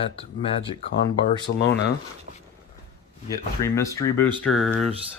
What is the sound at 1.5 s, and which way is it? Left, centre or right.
Speech, left.